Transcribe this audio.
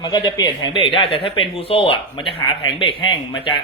มันก็จะเปลี่ยนแผงเบรกได้แต่ถ้าเป็นฟูโซ่อ่ะมันจะหาแผงเบรกแห้งมันจะ